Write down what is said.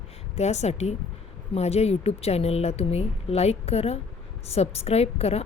त्यासाठी माझ्या यूट्यूब चॅनलला तुम्ही लाईक करा, सबस्क्राईब करा.